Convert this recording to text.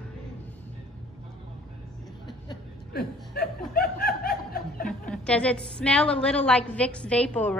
Does it smell a little like Vicks VapoRub?